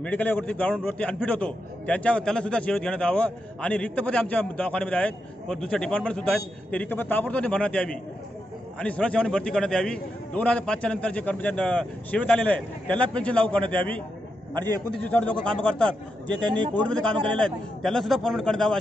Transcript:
मेडिकलवरती ग्राउंडवरती unfit होतो त्याला सुद्धा सेवेत घेण्यात यावं. आणि रिक्तपदे आमच्या दवाखान्यामध्ये आहेत, पण दुसऱ्या डिपार्टमेंटसुद्धा आहेत, ते रिक्तपद ताबडतोब भरण्यात यावी आणि सरळ सेवाने भरती करण्यात यावी. 2005च्या नंतर जे कर्मचारी सेवेत आलेले आहे त्यांना पेन्शन लागू करण्यात यावी. आणि जे 29 दिवसावर लोक कामं करतात, जे त्यांनी कोविडमध्ये कामं केलेले आहेत त्यांना सुद्धा परमनंट करण्यात यावं.